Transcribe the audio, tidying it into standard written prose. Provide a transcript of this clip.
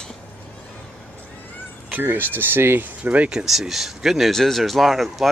Curious to see the vacancies. The good news is there's a lot